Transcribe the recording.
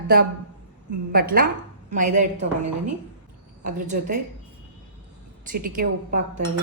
ಅರ್ಧ ಬಟ್ಲ ಮೈದಾ ಹಿಟ್ಟು ತೊಗೊಂಡಿದ್ದೀನಿ. ಅದ್ರ ಜೊತೆ ಚಿಟಿಕೆ ಉಪ್ಪು ಹಾಕ್ತಾಯಿದ್ದೀನಿ.